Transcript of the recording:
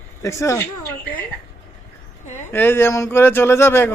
দেখছো? এই যে এমন করে চলে যাবে।